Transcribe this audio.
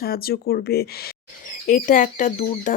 সাহায্য করবে। এটা একটা দুর্দান্ত।